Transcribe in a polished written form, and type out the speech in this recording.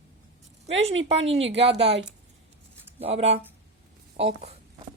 Weź mi pani nie gadaj. Dobra. Ok.